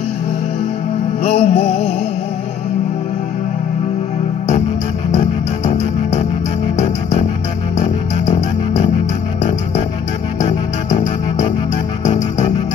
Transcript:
No more.